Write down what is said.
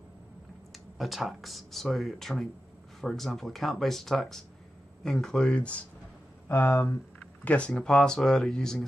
attacks. So trying, for example, account-based attacks includes guessing a password or using a